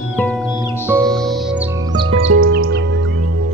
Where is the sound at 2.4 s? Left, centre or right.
Right.